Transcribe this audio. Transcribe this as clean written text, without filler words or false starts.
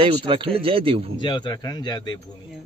Uttarakhand, Jai Devbhoomi. Jai Uttarakhand, Jai Devbhoomi.